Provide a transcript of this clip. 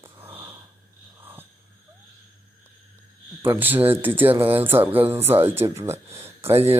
Pension എത്തിച്ചു നൽകാൻ സർക്കാരിന് സാധിച്ചിട്ടുണ്ട്. കഴിഞ്ഞ.